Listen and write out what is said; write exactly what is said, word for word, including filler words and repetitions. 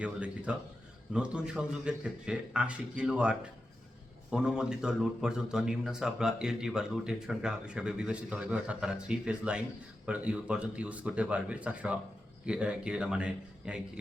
উল্লেখিত। নতুন সংযোগের ক্ষেত্রে আশি কিলোওয়াট অনুমোদিত লোড পর্যন্ত নিম্নচাপ বা এলটি বা লো টেনশন গ্রাহক হিসেবে বিবেচিত হবে, অর্থাৎ তারা three phase line পর্যন্ত ইউজ করতে পারবে চারশো মানে।